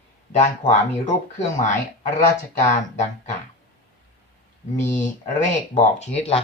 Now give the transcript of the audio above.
ด้านขวามีรูปเครื่องหมายราชการดังกล่าว มีเลขบอกชนิดรา